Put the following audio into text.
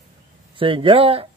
Sehingga